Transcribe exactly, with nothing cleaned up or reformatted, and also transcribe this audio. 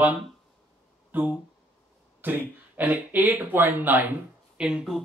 One, two, three, यानी eight point nine into.